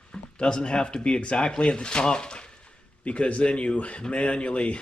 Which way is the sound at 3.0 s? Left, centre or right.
Left.